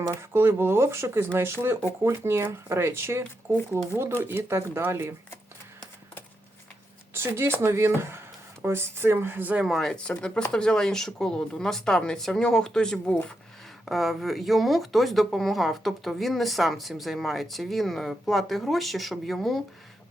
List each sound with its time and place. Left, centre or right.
0.2 s speech: right
4.2 s speech: right
4.9 s speech: right
7.1 s speech: right
9.6 s speech: centre
9.9 s speech: centre
13.8 s speech: centre